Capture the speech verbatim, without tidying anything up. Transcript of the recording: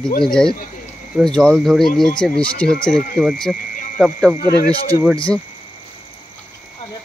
দিকে যাই, পুরো জল ধরে দিয়েছে, বৃষ্টি হচ্ছে দেখতে পাচ্ছ, টপ টপ করে বৃষ্টি পড়ছে।